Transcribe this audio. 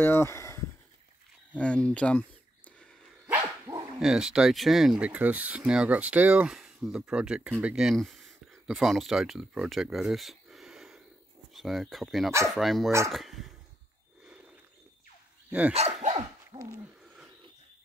And yeah, stay tuned, because now I've got steel, the project can begin, the final stage of the project, that is. So copying up the framework. Yeah.